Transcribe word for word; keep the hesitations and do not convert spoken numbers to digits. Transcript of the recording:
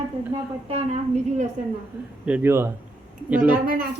તજના પત્તા ના બીજું લસણ નાખું. તો જો એટલું. વઘારમાં નાખું.